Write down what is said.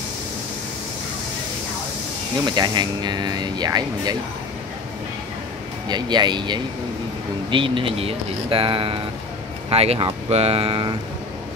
Nếu mà chạy hàng giải mà giải dày, giải quần jean hay gì thì chúng ta thay cái hộp.